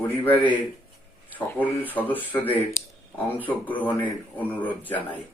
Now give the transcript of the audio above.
পরিবারের সকল সদস্যদের অংশগ্রহণের অনুরোধ জানাই।